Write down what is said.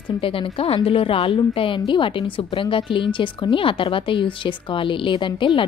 ఉంటే కనుక అందులో రాళ్ళు ఉంటాయండి, వాటిని శుభ్రంగా క్లీన్ చేసుకొని ఆ తర్వాత యూజ్ చేసుకోవాలి. లేదంటే